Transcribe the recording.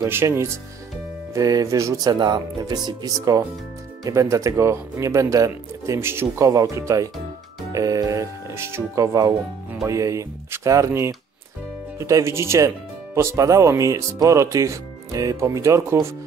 Gąsienic wyrzucę na wysypisko. Nie będę tym ściółkował tutaj, ściółkował mojej szklarni. Tutaj widzicie, pospadało mi sporo tych pomidorków.